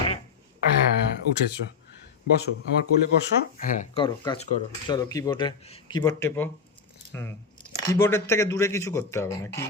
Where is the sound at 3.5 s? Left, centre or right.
Left.